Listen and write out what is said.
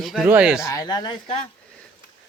Hero आहेस. राहायला आलायस का?